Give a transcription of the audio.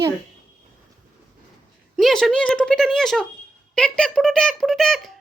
নিয়ে এসো, নিয়ে এসো, টুপিটা নিয়ে এসো। Take take Putu, take Putu, take.